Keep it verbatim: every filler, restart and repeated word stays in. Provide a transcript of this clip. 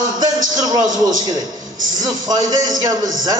Qalbdan chiqarib rozi bo'lish kerak. Sizni foydangizgami,